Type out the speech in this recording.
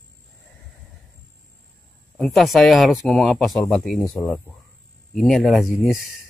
Entah saya harus ngomong apa soal batu ini, saudaraku. Ini adalah jenis